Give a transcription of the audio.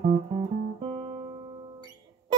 (no speech)